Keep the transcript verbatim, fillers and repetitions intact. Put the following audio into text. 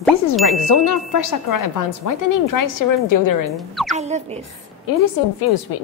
This is Rexona Fresh Sakura Advanced Whitening Dry Serum Deodorant. I love this. It is infused with